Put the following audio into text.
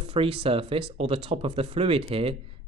Free surface, or the top of the fluid here,